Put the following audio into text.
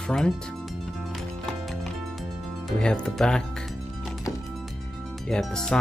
Front, we have the back, you have the side.